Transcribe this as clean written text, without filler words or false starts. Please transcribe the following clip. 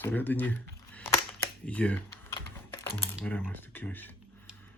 Всередині є. Беремо ось такий ось.